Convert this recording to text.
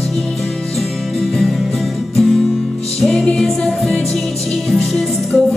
Siebie zachwycić i wszystko.